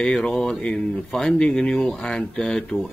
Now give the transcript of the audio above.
Role in finding new and to